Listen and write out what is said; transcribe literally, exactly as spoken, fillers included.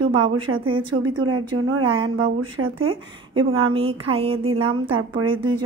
বাবুর সাথে ছবি তোলার জন্য, রায়ান বাবুর সাথে, এবং আমি খাইয়ে দিলাম। তারপরে দুইজন।